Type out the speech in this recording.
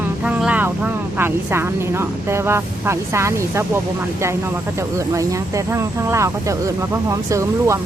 ทั้งลาวทั้งภาคอีสานนี่เนาะแต่ว่าภาคอีสานนี่ซาบัวบ่มั่นใจเนาะว่าเขาเจ้าเอิ้นว่าอิหยังแต่ทั้งลาวเขาเจ้าเอิ้นว่าผักหอมเสริมรวม